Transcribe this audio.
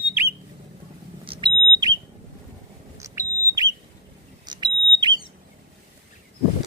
(no speech)